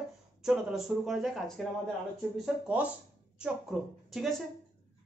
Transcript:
চলো তাহলে শুরু করা যাক আজকের আমাদের আলোচ্য বিষয় কোষ চক্র, ঠিক আছে?